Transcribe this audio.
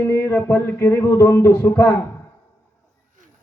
ನೀರ ಪಲ್ಕಿರಿವುದೊಂದು ಸುಖ.